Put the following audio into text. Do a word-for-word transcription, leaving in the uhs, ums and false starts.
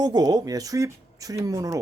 고급 예, 수입 출입문으로.